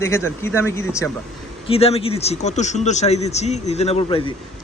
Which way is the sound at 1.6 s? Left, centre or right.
Centre.